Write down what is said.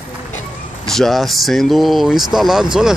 Já sendo instalados. Olha